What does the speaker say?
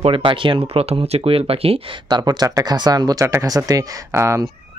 পরে পাখি আনবো। প্রথম হচ্ছে কোয়েল পাখি, তারপর চারটা খাঁচা আনবো। চারটা খাঁচাতে।